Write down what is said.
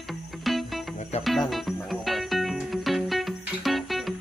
แล้วจับด้านหนังออกมา